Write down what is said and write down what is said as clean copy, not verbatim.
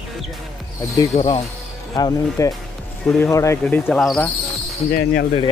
ᱟᱹᱰᱤ ᱜᱚᱨᱚᱢ᱾ ᱟᱨ ᱩᱱᱤ ᱢᱤᱫᱴᱮᱡ ᱠᱩᱲᱤ ᱦᱚᱲᱮ ᱜᱟᱹᱰᱤ ᱪᱟᱞᱟᱣ ᱮᱫᱟ, ᱧᱮᱞ ᱫᱟᱲᱮᱭᱟᱜ᱾